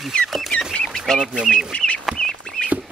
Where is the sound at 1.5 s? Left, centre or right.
Left.